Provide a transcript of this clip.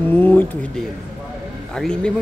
Muitos deles. Ali mesmo.